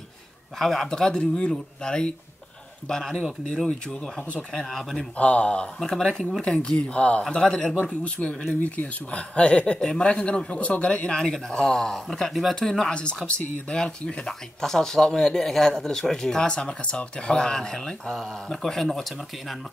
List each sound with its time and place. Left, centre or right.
0.6 s speech: centre
5.1 s speech: left
5.8 s speech: centre
13.4 s speech: left
14.2 s speech: centre